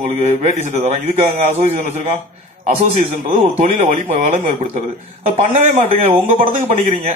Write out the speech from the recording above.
உங்களுக்கு வேட்டி சட்டை தரோம். இதுக்காக அசோசியேஷன் வச்சிருக்கோம். அசோசியேஷன்றது ஒரு தொழிலை வளம் ஏற்படுத்துறது. அது பண்ணவே மாட்டீங்க, உங்க படத்துக்கு பண்ணிக்கிறீங்க.